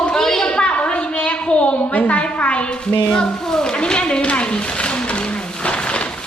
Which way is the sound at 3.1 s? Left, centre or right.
Centre.